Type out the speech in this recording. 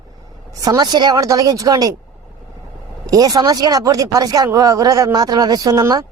సమస్య లేకుండా తొలగించుకోండి. ఏ సమస్యకైనా పూర్తి పరిష్కారం గురువు మాత్రం లభిస్తుందమ్మా.